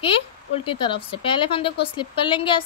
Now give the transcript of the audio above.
की उल्टी तरफ से। पहले फंदे को स्लिप कर लेंगे।